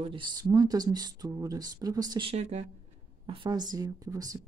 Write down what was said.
Muitas misturas, pra você chegar a fazer o que você